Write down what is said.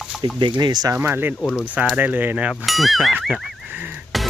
เด็กๆนี่สามารถเล่นโอลนซาได้เลยนะครับ